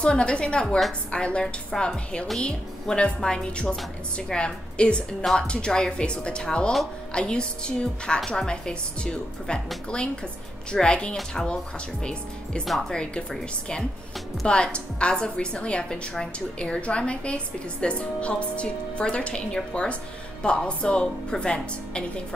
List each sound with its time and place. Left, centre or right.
0.0 s a woman's voice: left
1.7 s a woman's voice: centre
10.7 s a woman's voice: centre
12.6 s a woman's voice: centre
12.9 s a woman's voice: centre